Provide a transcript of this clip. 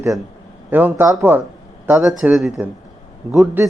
এবং তারপর তাদের ছেড়ে দিতেন। গুড্ডি।